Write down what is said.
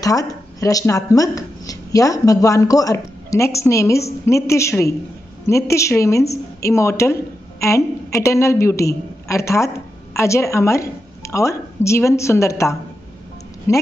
अर्थात रचनात्मक या भगवान को अर्पित। Next name is Nityashree. Nityashree means immortal and eternal beauty, अर्थात अजर अमर और जीवंत सुंदरता।